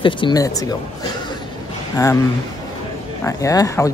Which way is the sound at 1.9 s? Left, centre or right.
Centre.